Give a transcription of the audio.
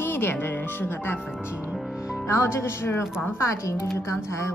一点的人适合戴粉晶。然后这个是黄发晶，就是刚才。